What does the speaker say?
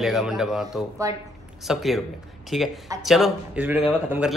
मिलेगा मंडप, तो बट सब क्लियर हो गया, ठीक है। चलो इस वीडियो को खत्म कर।